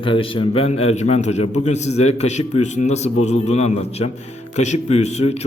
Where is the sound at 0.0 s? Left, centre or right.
Left.